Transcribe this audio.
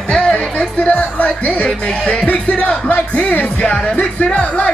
Hey, mix it up like this. Mix it up like this. You gotta mix it up like.